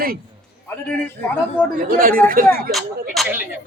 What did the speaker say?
அது நீ பணம் போட்டு.